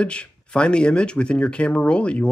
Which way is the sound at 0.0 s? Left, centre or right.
Left.